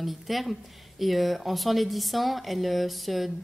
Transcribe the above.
Les thermes. Et en s'enlaidissant, elle se